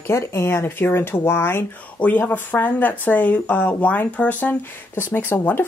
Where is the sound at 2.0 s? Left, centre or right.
Left.